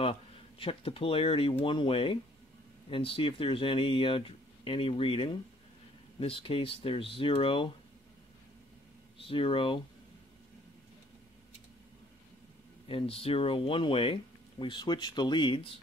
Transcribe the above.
Check the polarity one way and see if there's any reading. In this case, there's 0, 0, and 0 one way. We switch the leads.